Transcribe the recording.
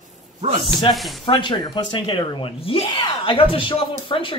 Front. Second, front trigger, plus 10k to everyone. Yeah! I got to show off what front trigger.